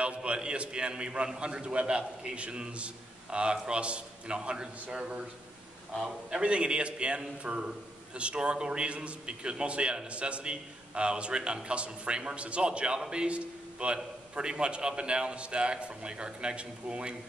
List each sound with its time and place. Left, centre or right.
0.0 s a man's voice: right
6.0 s a man's voice: right